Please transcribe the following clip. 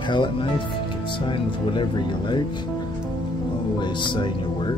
Palette knife. You can sign with whatever you like. Always sign your work.